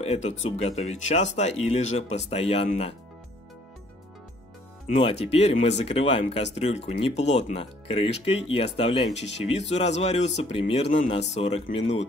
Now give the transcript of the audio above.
Этот суп готовить часто или же постоянно. Ну а теперь мы закрываем кастрюльку неплотно крышкой и оставляем чечевицу развариваться примерно на 40 минут.